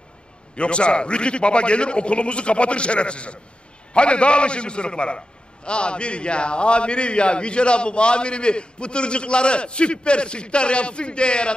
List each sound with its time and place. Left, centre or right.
0.6 s a man's voice: left